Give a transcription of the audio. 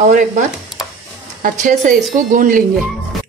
और एक बार अच्छे से इसको गूंद लेंगे।